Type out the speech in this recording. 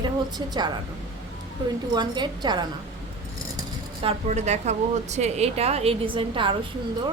এটা হচ্ছে 4 আনা, 21 ক্যারেট 4 আনা। তারপরে দেখাবো হচ্ছে এটা, এই ডিজাইনটা আরও সুন্দর।